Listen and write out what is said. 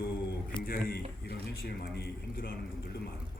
굉장히 이런 현실을 많이 힘들어하는 분들도 많고.